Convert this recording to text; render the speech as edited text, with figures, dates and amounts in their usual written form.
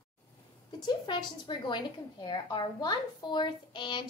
The two fractions we're going to compare are 1/4 and